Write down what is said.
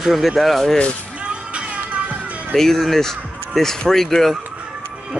Get that out here. They using this free grill.